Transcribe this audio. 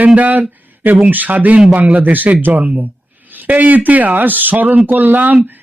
এবং স্বাধীন বাংলাদেশের জন্ম। এই ইতিহাস স্মরণ করলাম।